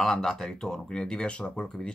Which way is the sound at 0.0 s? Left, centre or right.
Centre.